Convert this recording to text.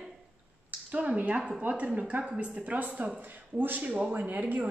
To vam je jako potrebno kako biste prosto ušli u ovu energiju.